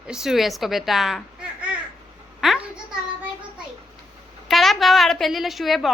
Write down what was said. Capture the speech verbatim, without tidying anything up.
Shoe వేసుకో బేటా. ఆ? ఖరాబ్ కావు, ఆడ పెళ్ళిలో షూవే.